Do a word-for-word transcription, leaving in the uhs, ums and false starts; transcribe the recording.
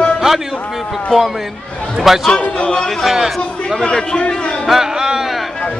How do you feel performing to my show? Oh, everything was cool. Let me get you. Uh, uh,